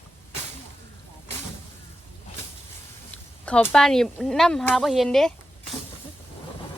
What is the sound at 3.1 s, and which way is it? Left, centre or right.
Speech, centre.